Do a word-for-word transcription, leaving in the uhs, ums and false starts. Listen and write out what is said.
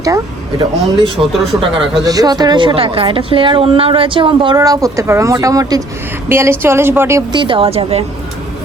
এটা এটা অনলি সতেরোশো টাকা রাখা যাবে। সতেরোশো টাকা। এটা ফ্লেয়ার ওড়নাও রয়েছে এবং বড়রাও পরতে পারবে, মোটামুটি বিয়াল্লিশ চল্লিশ বডি অবধি দেওয়া যাবে।